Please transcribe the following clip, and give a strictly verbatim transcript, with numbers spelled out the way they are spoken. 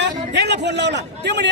यांना फोन लावला, ते म्हणे.